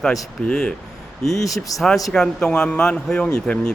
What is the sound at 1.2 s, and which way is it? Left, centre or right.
Speech, left.